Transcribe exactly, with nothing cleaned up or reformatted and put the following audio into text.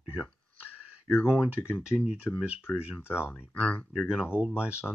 Yeah. You're going to continue to misprision felony. Mm. You're going to hold my son.